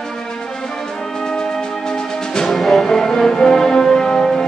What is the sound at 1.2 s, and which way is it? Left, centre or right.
Music, centre.